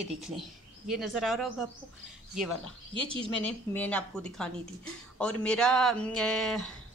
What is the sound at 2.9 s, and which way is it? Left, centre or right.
Speech, centre.